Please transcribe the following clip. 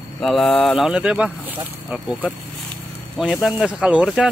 Ngala naon itu ya, Bah? Alpukat. Monyetna geus kaluhur can.